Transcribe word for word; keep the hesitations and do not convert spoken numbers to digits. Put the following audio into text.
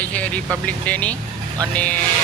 છે રિપબ્લિક ડેની અને.